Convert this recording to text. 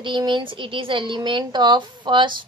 3 means it is element of first.